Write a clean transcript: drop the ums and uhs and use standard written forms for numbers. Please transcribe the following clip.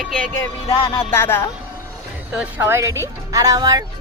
কে কে বিধান আর দাদা, তো সবাই রেডি। আর আমার।